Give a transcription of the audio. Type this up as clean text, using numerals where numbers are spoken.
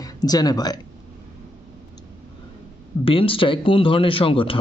জেনেভায়। বিমস্টেক কোন ধরনের সংগঠন?